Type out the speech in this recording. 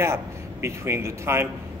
Gap between the time